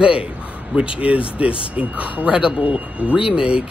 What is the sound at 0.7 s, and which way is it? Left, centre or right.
Speech, right.